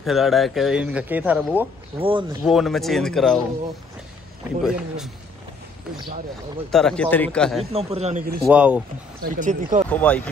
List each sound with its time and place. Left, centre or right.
0.0 s speech: centre
2.0 s a man's voice: centre
2.4 s speech: centre
4.6 s speech: centre
6.7 s speech: centre
7.7 s a man's voice: right
8.5 s speech: centre
9.2 s a man's voice: right
9.8 s speech: centre